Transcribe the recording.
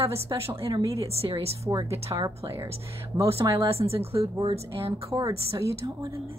Have a special intermediate series for guitar players. Most of my lessons include words and chords, so you don't want to miss.